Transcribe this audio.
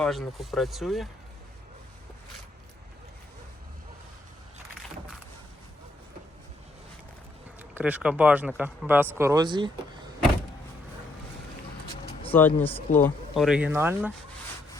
Багажнику працює. Кришка багажника без корозії. Заднє скло оригінальне.